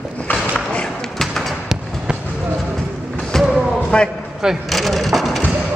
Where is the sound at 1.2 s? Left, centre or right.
Centre.